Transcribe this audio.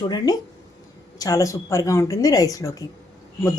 చూడండి, చాలా సూపర్గా ఉంటుంది రైస్లోకి. ముద్ద.